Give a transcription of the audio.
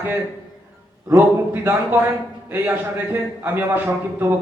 রোগ মুক্তি দান করেন, এই আশা রেখে আমি আমার সংক্ষিপ্ত।